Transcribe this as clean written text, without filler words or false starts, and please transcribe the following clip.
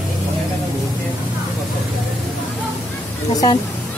Nasaan?